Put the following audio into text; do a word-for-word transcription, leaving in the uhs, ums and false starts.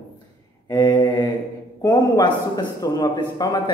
É, como o açúcar se tornou a principal matéria